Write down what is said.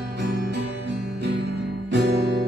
(no speech)